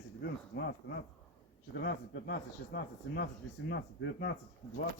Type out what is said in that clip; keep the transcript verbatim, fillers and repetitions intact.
одинадцять, дванадцять, тринадцять, чотирнадцять, п'ятнадцять, шістнадцять, сімнадцять, вісімнадцять, дев'ятнадцять, двадцять.